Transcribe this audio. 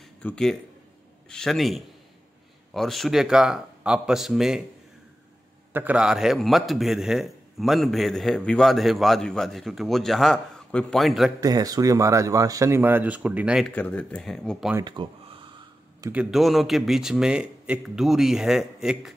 क्योंकि शनि और सूर्य का आपस में तकरार है, मतभेद है, मनभेद है, विवाद है, वाद विवाद है। क्योंकि वो जहाँ कोई पॉइंट रखते हैं सूर्य महाराज, वहाँ शनि महाराज उसको डिनाइट कर देते हैं वो पॉइंट को, क्योंकि दोनों के बीच में एक दूरी है, एक।